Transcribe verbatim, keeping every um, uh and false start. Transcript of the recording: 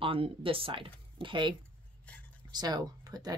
on this side. Okay, so put that